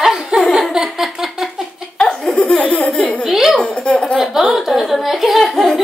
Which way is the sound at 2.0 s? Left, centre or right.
Centre.